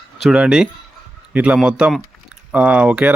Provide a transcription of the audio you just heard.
చూడండి, ఇట్లా మొత్తం ఒకే.